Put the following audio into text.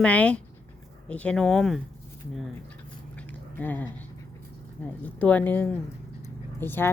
ไหม ไอชนม อีกตัวหนึ่ง ไอชา